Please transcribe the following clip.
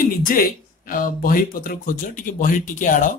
ନିଜେ ବହି ପତ୍ର ଖୋଜ, ଟିକେ ବହି ଟିକେ ଆଡ଼।